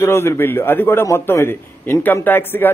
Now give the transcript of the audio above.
రోజుల బిల్లు, అది కూడా మొత్తం ఇది ఇన్కమ్ ట్యాక్స్.